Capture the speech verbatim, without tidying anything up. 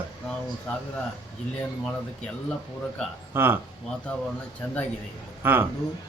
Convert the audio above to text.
ನಾವು ಸಾಗರ ಜಿಲ್ಲೆಯನ್ನು ಮಾಡೋದಕ್ಕೆ ಎಲ್ಲ ಪೂರಕ ಹಾಂ ವಾತಾವರಣ ಚೆಂದಾಗಿದೆ. ಹಾಂ. ಒಂದು.